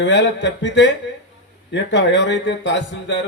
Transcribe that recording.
ఒకవేళ తప్పితే ఈ యొక్క ఎవరైతే తహసీల్దారు.